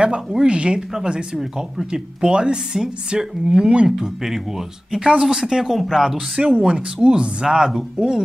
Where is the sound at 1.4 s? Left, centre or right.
Centre.